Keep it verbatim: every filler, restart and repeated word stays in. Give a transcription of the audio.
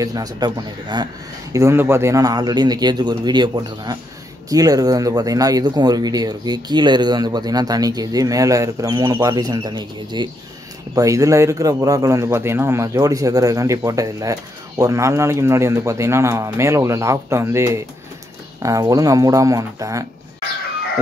நான் செட்டப் பண்ணியிருக்கேன். இது வந்து பார்த்தீங்கன்னா நான் ஆல்ரெடி இந்த கேஜுக்கு ஒரு வீடியோ போட்டிருக்கேன். கீழே இருக்கிறது வந்து பார்த்தீங்கன்னா இதுக்கும் ஒரு வீடியோ இருக்குது. கீழே இருக்கிறது வந்து பார்த்தீங்கன்னா தனி கேஜி, மேலே இருக்கிற மூணு பார்ட்டிஷன் தனி கேஜி. இப்போ இதில் இருக்கிற புறாக்கள் வந்து பார்த்தீங்கன்னா நம்ம ஜோடி சேர்க்கறதுக்காண்டி போட்டதில்லை. ஒரு நாலு நாளைக்கு முன்னாடி வந்து பார்த்தீங்கன்னா நான் மேலே உள்ள லாஃப்ட்டை வந்து ஒழுங்காக மூடாமல் வந்துட்டேன்.